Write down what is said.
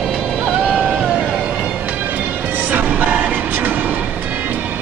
Somebody true.